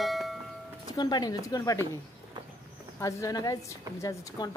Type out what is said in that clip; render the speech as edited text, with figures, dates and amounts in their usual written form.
Chicken party हुन्छ, chicken party आज चाहिँ होइन गाइज, हामी चाहिँ आज चिकन।